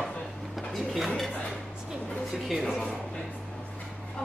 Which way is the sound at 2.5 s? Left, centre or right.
Centre.